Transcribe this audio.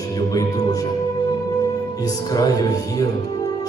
Любий друже, із краю гір.